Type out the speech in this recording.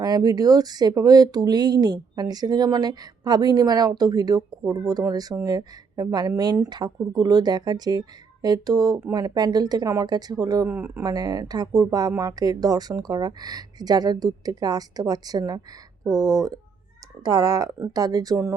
মানে ভিডিও সেভাবে তুলিই নি, মানে সেদিনকে মানে ভাবিনি মানে অত ভিডিও করবো তোমাদের সঙ্গে। মানে মেন ঠাকুরগুলো দেখা যে তো মানে প্যান্ডেল থেকে আমার কাছে হলো মানে ঠাকুর বা মাকে দর্শন করা, যারা দূর থেকে আসতে পারছে না তো তারা তাদের জন্য।